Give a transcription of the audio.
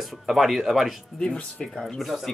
A vários Diversificar.